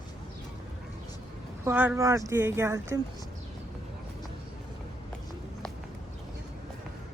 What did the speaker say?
Fuar var diye geldim.